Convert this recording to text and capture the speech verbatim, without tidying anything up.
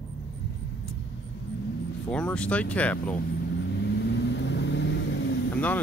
Former state capital. I'm not